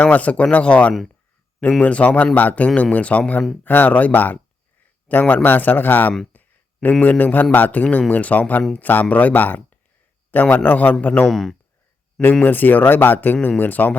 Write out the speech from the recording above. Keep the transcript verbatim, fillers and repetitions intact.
จังหวัดสกลนคร หนึ่งหมื่นสองพัน บาทถึง หนึ่งหมื่นสองพันห้าร้อย บาท จังหวัดมหาสารคาม หนึ่งหมื่นหนึ่งพัน บาทถึง หนึ่งหมื่นสองพันสามร้อย บาท จังหวัดนครพนม หนึ่งหมื่นสี่ร้อย บาทถึง หนึ่งหมื่นสองพัน